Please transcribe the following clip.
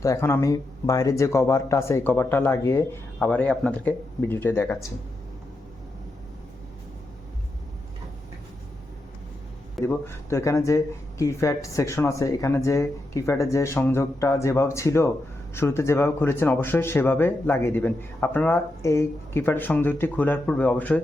তো এখন আমি বাইরের যে কভারটা আছে এই কভারটা লাগিয়ে আবার আপনাদেরকে ভিডিওটা দেখাচ্ছি। দিব। তো এখানে যে কিপ্যাড সেকশন আছে, এখানে যে কিপ্যাডের যে সংযোগটা যেভাবে ছিল শুরুতে যেভাবে খুলেছেন অবশ্যই সেভাবে লাগিয়ে দিবেন। আপনারা এই কিপ্যাডের সংযোগটি খোলার পূর্বে অবশ্যই।